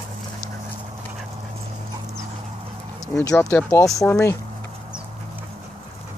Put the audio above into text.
You drop that ball for me?